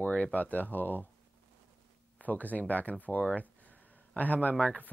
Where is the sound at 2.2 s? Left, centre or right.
Left.